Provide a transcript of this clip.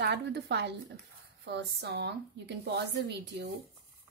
Start with the first song. You can pause the video.